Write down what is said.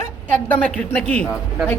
একদম এক রেট নাকি? হ্যাঁ, এটা।